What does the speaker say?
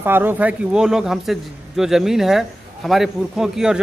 आरोप है कि वो लोग हमसे जो ज़मीन है हमारे पुरखों की और जो।